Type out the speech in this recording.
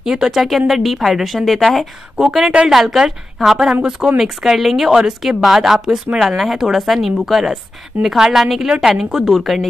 ये त्वचा के अंदर डीप हाइड्रेशन देता है। कोकोनट ऑयल डालकर यहाँ पर हम उसको मिक्स कर लेंगे और उसके बाद आपको इसमें डालना है थोड़ा सा नींबू का रस, निखार लाने के लिए और टैनिंग को दूर करने।